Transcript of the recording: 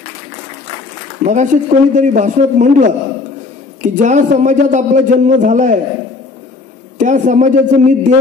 मगाशीच कोणीतरी भाषणात म्हटलं की ज्या समाजात आपला जन्म झालाय त्या समाजाचं मी देव.